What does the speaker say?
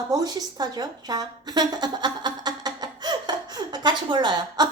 봉시스터죠. 자, 같이 불러요.